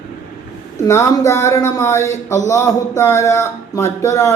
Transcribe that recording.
നാം കാരണമായി അല്ലാഹു തആല മറ്റൊരാൾ.